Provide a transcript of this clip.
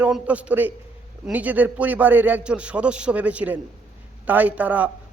অন্তঃস্তরে নিজেদের পরিবারের একজন সদস্য ভেবেছিলেন। তাই তারা